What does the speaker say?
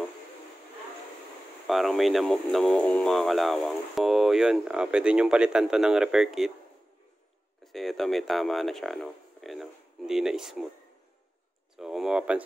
Parang may namuong mga kalawang. So yun, pwede nyo palitan to ng repair kit. Kasi ito may tama na siya, no? Ayan, no? Hindi na smooth. So kung mapapansin